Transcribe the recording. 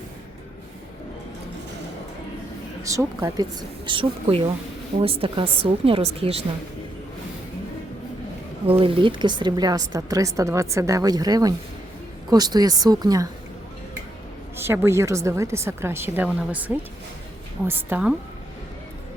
Шубка під шубкою. Ось така сукня розкішна. Лелітки срібляста, 329 гривень. Коштує сукня. Ще би її роздивитися краще, де вона висить. Ось там.